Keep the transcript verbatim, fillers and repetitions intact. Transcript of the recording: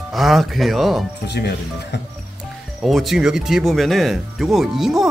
아, 그래요? 조심해야 됩니다. 오, 지금 여기 뒤에 보면은 요거 잉어.